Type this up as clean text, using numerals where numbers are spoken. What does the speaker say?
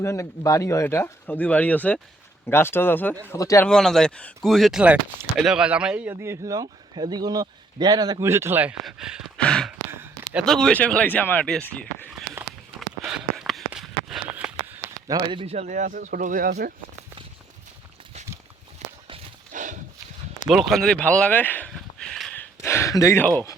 ওখানে বাড়ি হয়, এটা ওদিকে বাড়ি আছে, গাছ টাছ আছে, অত টের পাওয়া না যায় কুয়াশার ঠেলায়। এই দেখো গাছ, আমরা এই এদিকে এসেছিলাম, এদিকে কোনো দেয় না যায় কুয়াশার ঠেলায়, এত কুয়াশা ফেলাইছে আমার এটি আজকে। দেখো এই যে বিশাল দেয়া আছে, ছোট দেয়া আছে। বলখান যদি ভাল লাগে দেখি থাকো।